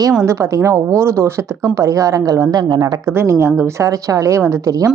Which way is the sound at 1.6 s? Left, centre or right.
Right.